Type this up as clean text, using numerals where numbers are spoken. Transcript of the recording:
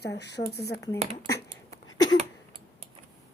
Що це за книга.